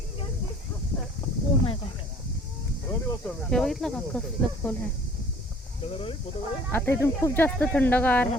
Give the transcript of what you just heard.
Oh my God, हे बघितलं का कसलं खोल आहे. आता इथून खूप जास्त थंडगार.